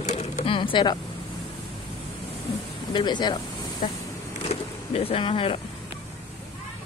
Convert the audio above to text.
Serok. Ambil baik serok. Dah. Ambil sama serok.